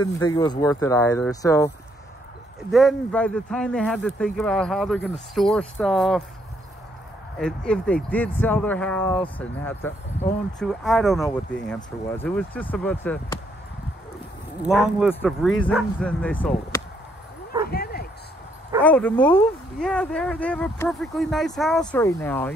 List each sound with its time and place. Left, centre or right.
0.0 s speech: centre
2.7 s speech: centre
7.3 s speech: centre
14.6 s speech: centre
17.6 s bow-wow: left
18.8 s speech: centre